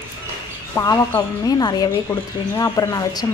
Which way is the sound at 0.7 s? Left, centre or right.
Centre.